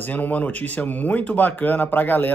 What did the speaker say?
Trazendo uma notícia muito bacana para a galera.